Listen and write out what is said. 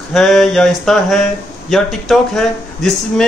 है या इंस्टा है या टिकटॉक है, जिसमें।